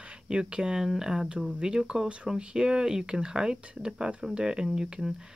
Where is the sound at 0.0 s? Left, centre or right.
Right.